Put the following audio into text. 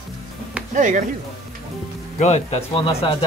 Hey, you got a hero. Good. That's one less out of